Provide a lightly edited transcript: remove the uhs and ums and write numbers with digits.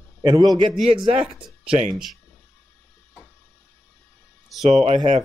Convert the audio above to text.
And we'll get the exact change. So I have